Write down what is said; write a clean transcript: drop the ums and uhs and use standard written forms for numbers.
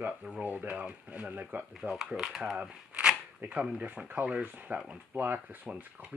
Got the roll down, and then they've got the Velcro tab. They come in different colors. That one's black, this one's clear.